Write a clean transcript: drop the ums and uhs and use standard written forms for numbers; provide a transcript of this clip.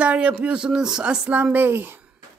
Neler yapıyorsunuz Aslan Bey?